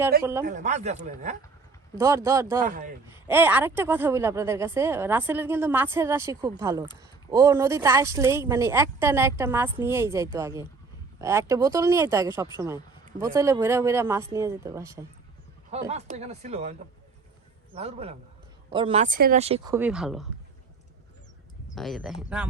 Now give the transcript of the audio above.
Share করলাম। মাছ দিয়ে আসলে হ্যাঁ। ধর ধর ধর। এই আরেকটা কথা বলি আপনাদের কাছে, রাসেলের কিন্তু মাছের রাশি খুব ভালো। ও নদীতে আসলেই মানে একটা না একটা মাছ নিয়েই যাইতো আগে, একটা বোতল নিয়ে যেত আগে সবসময়, বোতলে ভরে ভরে মাছ নিয়ে যেত বাসায়। হ্যাঁ, মাছ তো এখানে ছিল, আমি তো লাগুর পেলাম না। ওর মাছের রাশি খুবই ভালো। ওই যে দেখেন। না।